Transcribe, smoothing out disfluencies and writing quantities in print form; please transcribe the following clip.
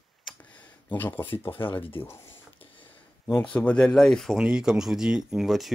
Donc j'en profite pour faire la vidéo. Donc ce modèle-là est fourni, comme je vous dis, une voiture.